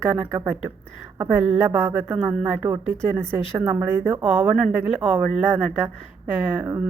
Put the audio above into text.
ക്കാനൊക്കെ പറ്റും. അപ്പോൾ എല്ലാ ഭാഗത്തും നന്നായിട്ട് ഒട്ടിച്ചതിന് ശേഷം നമ്മളിത് ഓവൺ ഉണ്ടെങ്കിൽ ഓവണിലാണ് കേട്ടോ.